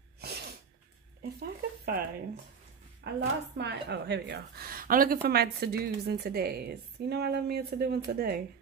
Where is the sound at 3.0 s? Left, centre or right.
Right.